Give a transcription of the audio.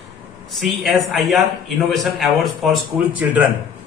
CSIR Innovation Awards for School Children.